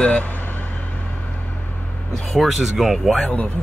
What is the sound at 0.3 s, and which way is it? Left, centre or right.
Vehicle, left.